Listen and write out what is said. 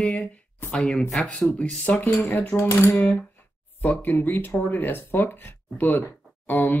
Hair. I am absolutely sucking at drawing hair. Fucking retarded as fuck. But,